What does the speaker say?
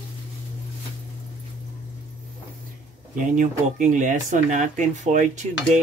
Yan yung cooking lesson natin for today.